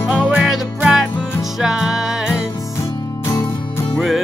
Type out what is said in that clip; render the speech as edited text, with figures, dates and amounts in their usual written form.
Oh, where the bright moon shines.